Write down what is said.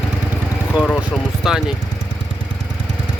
В хорошому стані.